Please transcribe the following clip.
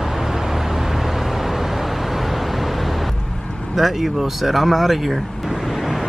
That Evo said, I'm out of here.